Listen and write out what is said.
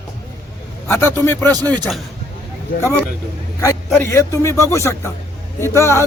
आता तुम्ही प्रश्न विचारा का बाबा काय, तर हे तुम्ही बघू शकता इथं आज.